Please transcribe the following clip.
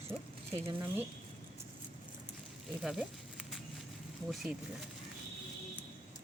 সেই জন্য আমি এইভাবে বসিয়ে দিলাম।